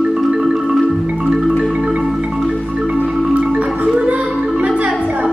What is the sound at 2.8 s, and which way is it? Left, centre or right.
Marimba, right.